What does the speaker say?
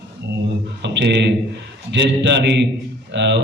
आमचे ज्येष्ठ आणि